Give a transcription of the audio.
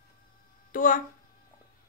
Tuo.